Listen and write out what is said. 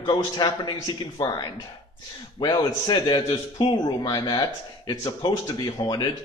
Ghost happenings he can find. Well, it's said that this pool room I'm at, it's supposed to be haunted.